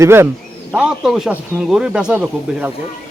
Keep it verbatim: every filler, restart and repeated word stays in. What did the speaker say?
দিবেন? দাওয়াত তো অবশ্যই আছে, গরু বেচা হবে খুব বেশি কালকে।